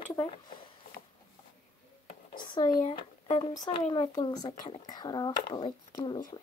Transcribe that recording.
So yeah, I'm sorry my thing's like kind of cut off, but like you can only see my